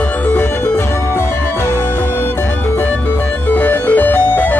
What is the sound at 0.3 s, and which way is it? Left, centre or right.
Music, left.